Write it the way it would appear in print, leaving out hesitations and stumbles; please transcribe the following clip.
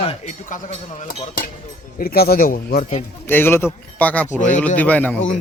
একটু কাঁচা কাঁচা না, নাহলে ঘরে। এটা কাঁচা দেবো ঘর থেকে। এইগুলো তো পাকা পুরো, এগুলো দিবাই না আমাকে।